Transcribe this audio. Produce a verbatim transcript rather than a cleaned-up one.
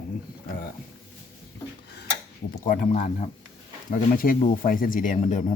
เอ่อ อุปกรณ์ทำงานครับ เราจะมาเช็คดูไฟเส้นสีแดงเหมือนเดิมนะครับ